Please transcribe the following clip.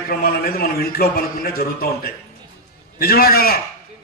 కార్యక్రమాలు అనేది మనం ఇంట్లో పనుకునే జరుగుతూ ఉంటాయి. నిజమే కదా?